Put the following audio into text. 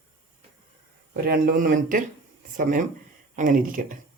ഒരു 2-3 മിനിറ്റ് സമയം അങ്ങനെ ഇരിക്കട്ടെ.